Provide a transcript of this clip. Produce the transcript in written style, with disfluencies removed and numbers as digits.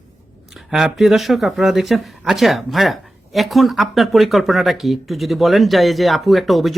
হ্যাঁ, প্রিয় দর্শক আপনারা দেখছেন। আচ্ছা ভাইয়া, এখন আপনার পরিকল্পনাটা কি একটু যদি বলেন, যে এই যে আপু একটা অভিযোগ।